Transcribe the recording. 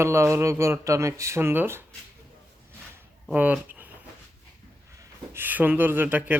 ওর ঘরটা অনেক সুন্দর, ওর সৌন্দর্যটাকে।